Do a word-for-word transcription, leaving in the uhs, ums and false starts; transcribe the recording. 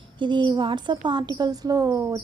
ఇది వాట్సాప్ ఆర్టికల్స్లో.